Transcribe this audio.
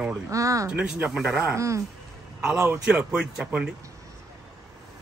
చిన్న విషయం చెప్పమంటారా? అలా వచ్చి ఇలా పోయి చెప్పండి.